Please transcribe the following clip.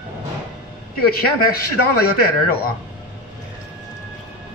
这个前排适当的要带点肉啊。